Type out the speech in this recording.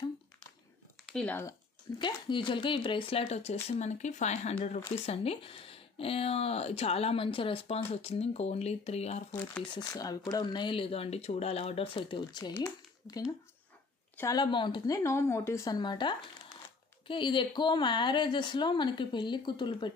ఇలాగా. ఓకే, యూజువల్గా ఈ బ్రేస్లెట్ వచ్చేసి మనకి 500 రూపీస్ అండి. చాలా మంచి రెస్పాన్స్ వచ్చింది. ఇంకా only 3 are 4 pieces, అవి కూడా ఉన్నాయో లేదో అండి చూడాలి, ఆర్డర్స్ అయితే వచ్చాయి. ఓకేనా, చాలా బాగుంటుంది. నో మోటివ్స్ అనమాట. ఓకే, ఇది ఎక్కువ మ్యారేజెస్లో మనకి పెళ్లి కూతురు.